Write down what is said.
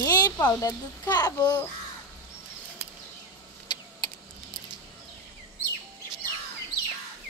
Powder দুধ খাবো।